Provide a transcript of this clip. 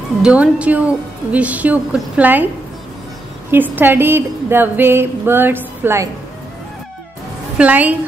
Don't you wish you could fly? He studied the way birds fly. Fly.